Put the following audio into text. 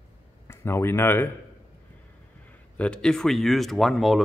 Now we know that if we used 1 mole